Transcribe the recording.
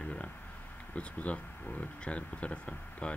Görə üçbucaq gəlir bu tərəfə, dairə.